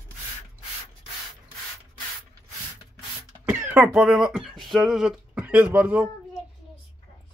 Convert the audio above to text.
Powiem szczerze, że to jest bardzo.